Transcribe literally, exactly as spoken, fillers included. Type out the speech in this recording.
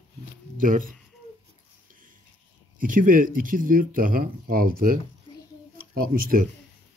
dört. iki ve iki dört daha altı. altmış dört.